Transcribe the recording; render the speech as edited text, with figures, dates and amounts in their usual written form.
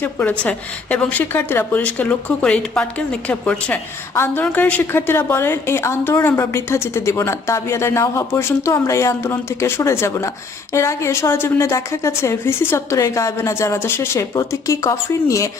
করেছে এবং শিক্ষার্থীরা পুলিশকে লক্ষ্য করে ইট পাটকেল নিক্ষেপ করছে। আন্দোলনকারী শিক্ষার্থীরা বলেন, এই আন্দোলন আমরা বৃথা যেতে দিব না। দাবি আদায় না হওয়া পর্যন্ত আমরা এই আন্দোলন থেকে সরে যাব না। এর আগে সরেজমিনে দেখা গেছে, ভিসি চত্বরে গায়েবানা জানাজা শেষে প্রতীকী কফিন নিয়ে।